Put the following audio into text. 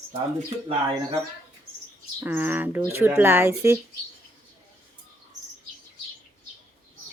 ตามด้วยชุดลายนะครับ ดูชุดลายสิ